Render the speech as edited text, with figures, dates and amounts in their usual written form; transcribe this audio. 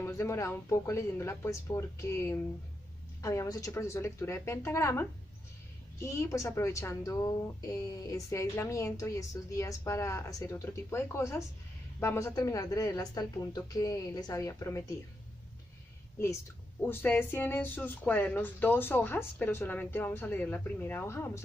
Hemos demorado un poco leyéndola pues porque habíamos hecho proceso de lectura de pentagrama y pues aprovechando este aislamiento y estos días para hacer otro tipo de cosas, vamos a terminar de leerla hasta el punto que les había prometido. Listo. Ustedes tienen en sus cuadernos dos hojas, pero solamente vamos a leer la primera hoja. Vamos